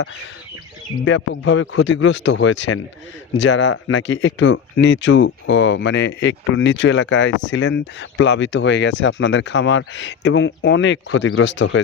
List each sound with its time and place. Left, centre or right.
1.0 s speech: left